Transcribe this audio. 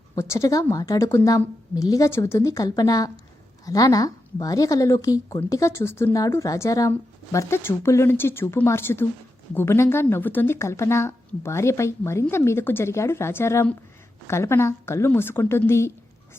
ముచ్చటగా మాట్లాడుకుందాం మెల్లిగా చెబుతుంది కల్పన. అలానా? భార్య కళ్ళలోకి కొంటిగా చూస్తున్నాడు రాజారాం. భర్త చూపుల్లో నుంచి చూపు మార్చుతూ గుబనంగా నవ్వుతుంది కల్పన. భార్యపై మరింత మీదకు జరిగాడు రాజారాం. కల్పన కళ్ళు మూసుకుంటుంది.